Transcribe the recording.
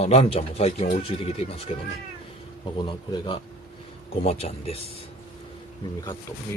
ランちゃんも最近追いついてきていますけどね。まあ、これがごまちゃんです。耳カット。